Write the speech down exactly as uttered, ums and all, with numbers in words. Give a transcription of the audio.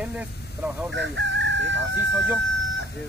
Él es trabajador de ella. Así soy yo. Así es.